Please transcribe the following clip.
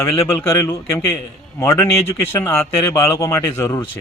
Available કરેલું, કેમ કે મોડર્ન એજ્યુકેશન અત્યારે બાળકો માટે જરૂર છે.